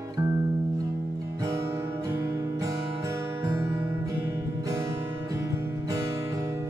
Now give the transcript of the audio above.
(no speech)